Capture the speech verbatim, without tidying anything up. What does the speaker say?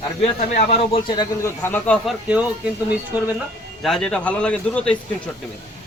আর viewers, আমি আবারও বলছি, এটা কিন্তু ধামাকা অফার, কেউ কিন্তু মিস করবেন না। যা যেটা ভালো লাগে দ্রুত স্ক্রিনশট নেবেন।